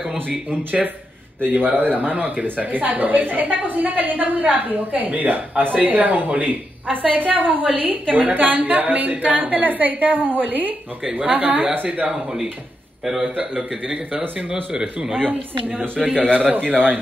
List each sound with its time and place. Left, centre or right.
1.5 s a woman's voice: right
13.0 s a man's voice: centre
14.5 s a man's voice: centre
15.2 s speech: right